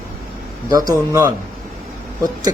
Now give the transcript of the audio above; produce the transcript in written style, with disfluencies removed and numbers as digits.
যত উন্নয়ন প্রত্যেক।